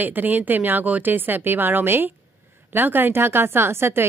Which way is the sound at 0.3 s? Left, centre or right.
Right.